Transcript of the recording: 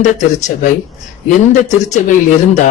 திருச்சபை எந்த திருச்சபையில் இருந்தாலும்.